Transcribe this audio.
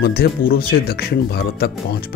मध्य पूर्व से दक्षिण भारत तक पहुंच।